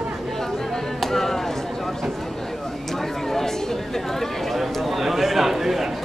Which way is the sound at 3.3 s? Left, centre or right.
Centre.